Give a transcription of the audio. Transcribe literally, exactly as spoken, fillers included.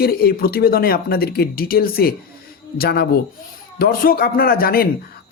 এই প্রতিবেদনে আপনাদেরকে ডিটেলসে জানাবো। দর্শক, আপনারা জানেন।